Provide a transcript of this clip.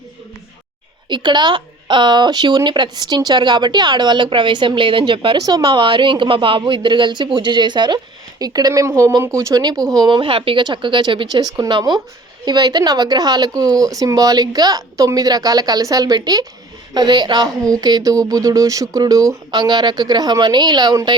ఇక్కడ శివుణ్ణి ప్రతిష్ఠించారు కాబట్టి ఆడవాళ్ళకు ప్రవేశం లేదని చెప్పారు. సో మా వారు ఇంకా మా బాబు ఇద్దరు కలిసి పూజ చేశారు. ఇక్కడ మేము హోమం కూర్చొని హోమం హ్యాపీగా చక్కగా చేపించేసుకున్నాము. ఇవైతే నవగ్రహాలకు సింబాలిక్గా 9 రకాల కలశాలు పెట్టి, అదే రాహువు, కేతువు, బుధుడు, శుక్రుడు, అంగారక గ్రహం అని ఇలా ఉంటాయి.